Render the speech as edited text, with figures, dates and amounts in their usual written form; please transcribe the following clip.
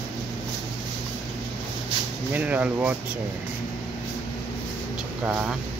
Mineral water. Tsaka